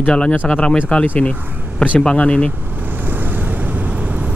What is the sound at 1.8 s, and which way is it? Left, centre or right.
Speech, left.